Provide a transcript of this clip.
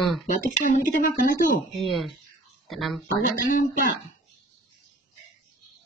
Berarti kita makan lah tu. Iya. Tak nampak. Awak tak nampak.